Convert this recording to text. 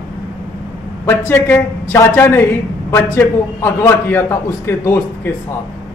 बच्चे के चाचा ने ही बच्चे को अगवा किया था उसके दोस्त के साथ।